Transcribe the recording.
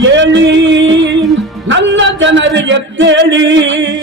ಹೇಳಿ ನನ್ನ ಜನರಿಗೆ ಎದ್ದೇಳಿ.